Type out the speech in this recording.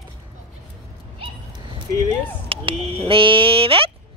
Filius, leave. Leave it.